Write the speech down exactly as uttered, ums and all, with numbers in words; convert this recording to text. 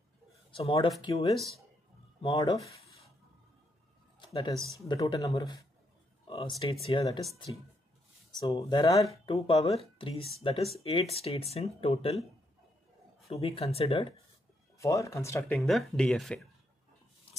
So mod of Q is mod of, that is the total number of uh, states here, that is three. So there are two power three, that is eight states in total to be considered for constructing the D F A.